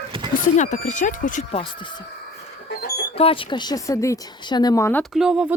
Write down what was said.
Гусенята кричать, хочуть пастися. Качка ще сидить, ще нема надкльова.